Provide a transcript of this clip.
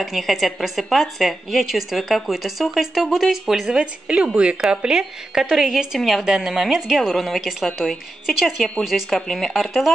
Не хотят просыпаться, я чувствую какую-то сухость, то буду использовать любые капли, которые есть у меня в данный момент с гиалуроновой кислотой. Сейчас я пользуюсь каплями Artelac.